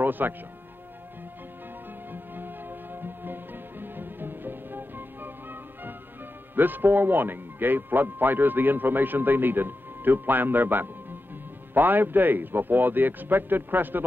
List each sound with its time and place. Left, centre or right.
0.0 s speech: right
2.1 s music: right
6.5 s speech: right